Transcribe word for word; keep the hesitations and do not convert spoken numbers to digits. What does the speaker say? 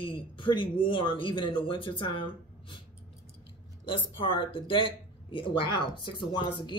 Pretty warm even in the wintertime. Let's part the deck. Yeah, wow, Six of Wands again.